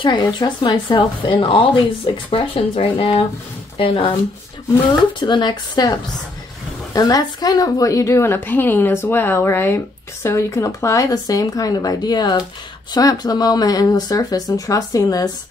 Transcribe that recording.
Trying to trust myself in all these expressions right now and move to the next steps. And that's kind of what you do in a painting as well, right? So you can apply the same kind of idea of showing up to the moment and the surface and trusting this.